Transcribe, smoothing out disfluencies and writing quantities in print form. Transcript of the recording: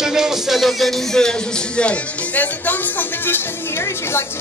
De danse à d'organiser, hein, je vous signale. There's a dance competition here if you'd like to.